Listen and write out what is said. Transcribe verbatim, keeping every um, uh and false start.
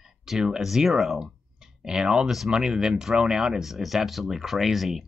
to a zero. And all this money that they've thrown out is, is absolutely crazy.